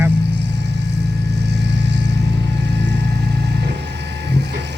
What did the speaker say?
ครับ